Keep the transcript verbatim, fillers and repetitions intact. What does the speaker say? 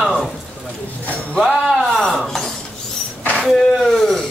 One, two.